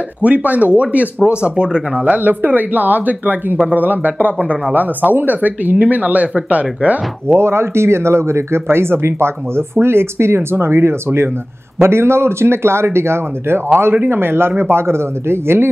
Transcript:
குறிப்பாக இந்த OTS Pro support இருக்கனால லெஃப்ட் ரைட்லாம் ஆப்ஜெக்ட் ட்ராக்கிங் பண்ணுறதெல்லாம் பெட்டராக பண்ணுறதுனால அந்த சவுண்ட் எஃபெக்ட் இன்னுமே நல்ல எஃபெக்டாக இருக்குது. ஓவரால் டிவி எந்த அளவுக்கு இருக்குது, ப்ரைஸ் அப்படின்னு பார்க்கும்போது ஃபுல் எக்ஸ்பீரியன்ஸும் நான் வீடியோவில் சொல்லியிருந்தேன். பட் இருந்தாலும் ஒரு சின்ன கிளாரிட்டிக்காக வந்துட்டு ஆல்ரெடி நம்ம எல்லாருமே பார்க்குறது வந்துட்டு LED.